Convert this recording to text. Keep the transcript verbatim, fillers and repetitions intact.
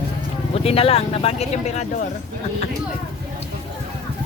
Buti na lang, nabanggit yung birador.